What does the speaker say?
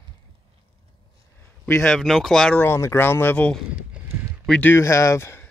We have no collateral on the ground level. We do have